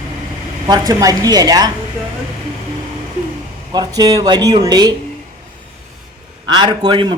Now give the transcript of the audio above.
കുറച്ച് മല്ലിയില, കുറച്ച് വലിയുള്ളി, 6 കോഴിമുട്ട.